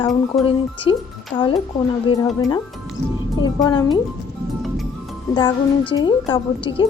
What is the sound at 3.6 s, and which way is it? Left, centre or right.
Speech, centre.